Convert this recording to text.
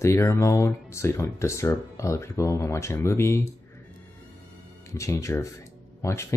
Theater mode, so you don't disturb other people when watching a movie. You can change your watch